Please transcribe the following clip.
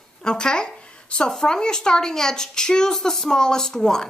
Okay? So from your starting edge, choose the smallest one.